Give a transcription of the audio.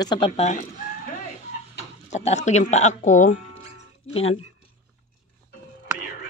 Sa baba. Tataas ko yung paa ko. Yan.